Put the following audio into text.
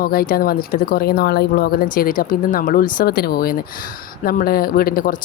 വ്ളോഗായിട്ടാണ് വന്നിട്ടുള്ളത്. കുറേ നാളായി വ്ളോഗെല്ലാം ചെയ്തിട്ട്. അപ്പോൾ ഇന്ന് നമ്മൾ ഉത്സവത്തിന് പോയെന്ന്. നമ്മളെ വീടിന്റെ കുറച്ച്.